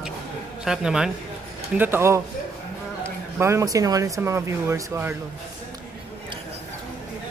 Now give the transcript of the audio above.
Sarap naman. Yung totoo. Bawal magsinungaling sa mga viewers ko, Arlon.